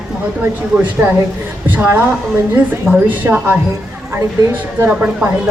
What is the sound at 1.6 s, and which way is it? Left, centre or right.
Speech, right.